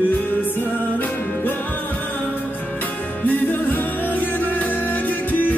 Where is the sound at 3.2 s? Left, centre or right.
Left.